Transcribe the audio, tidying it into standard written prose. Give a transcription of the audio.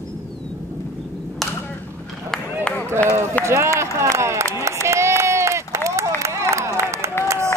There you go. Good job. Nice hit. Oh, yeah.